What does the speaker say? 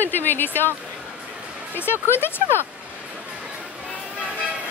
Cântă, Melissa. Melissa, cântă ceva.